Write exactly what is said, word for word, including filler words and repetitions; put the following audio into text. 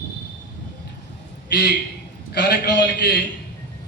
ఈ కార్యక్రమానికి.